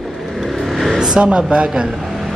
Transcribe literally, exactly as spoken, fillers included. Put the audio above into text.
Sa mabagal.